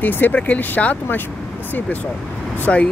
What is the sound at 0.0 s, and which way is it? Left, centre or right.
Speech, left.